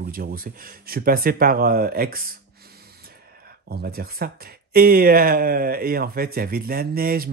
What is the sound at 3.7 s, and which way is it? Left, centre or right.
Speech, right.